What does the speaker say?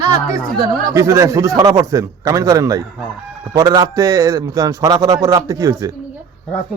কিছু দেন, শুধু সরা পড়ছেন, কামিন করেন নাই। পরে রাত্রে সরা করার পরে রাত্রে কি হয়েছে? রাতে।